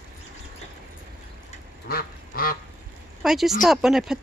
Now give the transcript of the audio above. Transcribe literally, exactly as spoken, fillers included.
Why'd you stop when I put